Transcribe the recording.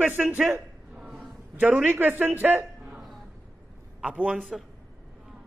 Question છે? જરૂરી question છે? આપો આન્સર.